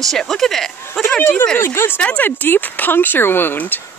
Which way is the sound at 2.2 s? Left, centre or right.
Left.